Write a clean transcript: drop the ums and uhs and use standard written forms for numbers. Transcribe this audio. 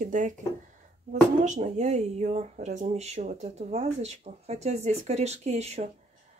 Деки. Возможно, я ее размещу, вот эту вазочку. Хотя здесь корешки еще.